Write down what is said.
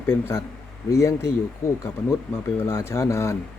เป็นสัตว์เลี้ยงที่อยู่คู่กับมนุษย์มาเป็นเวลาช้านาน